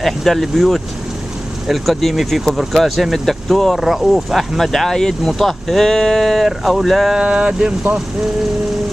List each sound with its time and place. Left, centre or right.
0.0 s speech: centre
7.2 s speech: right